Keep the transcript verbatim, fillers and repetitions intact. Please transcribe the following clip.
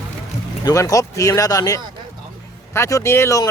อยู่กันครบทีมแล้วตอนนี้ ถ้าชุดนี้ลง